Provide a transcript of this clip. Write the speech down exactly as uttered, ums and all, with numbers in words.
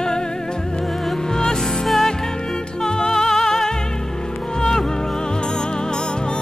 The second time around.